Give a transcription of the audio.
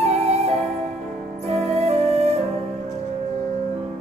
(no speech)